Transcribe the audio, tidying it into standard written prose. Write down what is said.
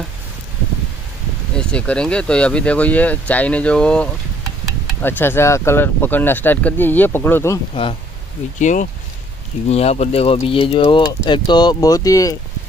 ऐसे करेंगे तो अभी देखो ये चाय ने जो वो अच्छा सा कलर पकड़ना स्टार्ट कर दिया। ये पकड़ो तुम, हाँ क्यों, क्योंकि यहाँ पर देखो अभी ये जो है वो एक तो बहुत ही।